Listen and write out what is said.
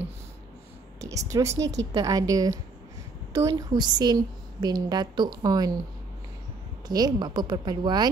Okey, seterusnya kita ada Tun Hussein bin Datuk Onn. Okey, bapa perpaduan.